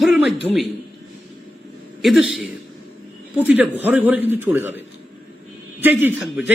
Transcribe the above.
মাধ্যমে এদেশের প্রতিটা ঘরে ঘরে কিন্তু চলে যাবে, যাইতেই থাকবে।